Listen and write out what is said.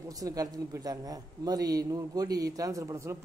புருஷனை கடத்தின்னு போயிட்டாங்க, இந்த மாதிரி 100 கோடி டிரான்ஸ்ஃபர் பண்ண சொல்ல.